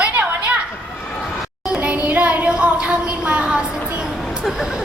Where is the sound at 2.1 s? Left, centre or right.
Right.